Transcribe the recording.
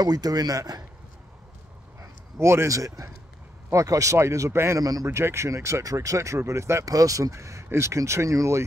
Are we doing that? What is it? Like I say, there's abandonment and rejection, etc., etc. But if that person is continually